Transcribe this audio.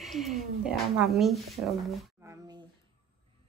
এয়া মামী, ৰ'ব। মামী।